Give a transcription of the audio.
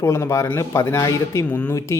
എന്ന് പറയുന്നത് 10,300.